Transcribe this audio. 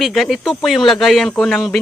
Ito po yung lagayan ko ng